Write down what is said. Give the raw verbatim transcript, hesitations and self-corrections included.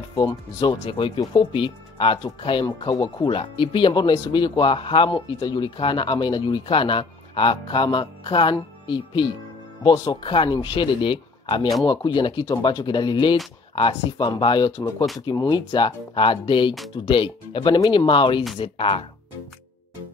Platform zote. Kwa hiyo kiufupi, tukae mkao wa kula. E P ambayo tunaisubiri kwa hamu itajulikana ama inajulikana uh, kama Khan E P. Mbosso Khan Mshedede ameamua kuja na kitu ambacho kinarelate uh, sifa ambayo tumekuwa tukimuita uh, day to day. Ebana, mimi ni Mauri Z R.